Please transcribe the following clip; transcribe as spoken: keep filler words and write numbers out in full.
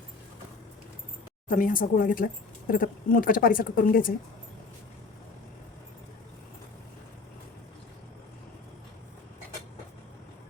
तर मी असा गोळा घेतला, तर आता मोदकाच्या पारीसारखं करून घ्यायचं आहे.